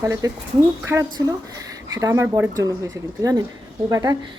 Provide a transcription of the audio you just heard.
সকালেতে খুব খারাপ ছিল, সেটা আমার বরের জন্য হয়েছে কিন্তু জানেন, ও ব্যাটা।